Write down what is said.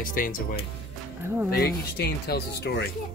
Stains away. I don't know. Each stain tells a story.